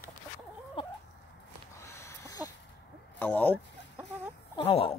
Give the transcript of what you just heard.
Hello? Hello.